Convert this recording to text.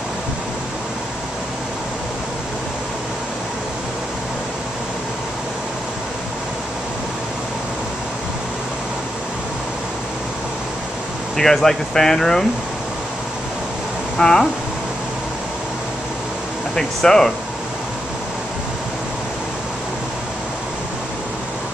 Do you guys like the fan room? Huh? I think so.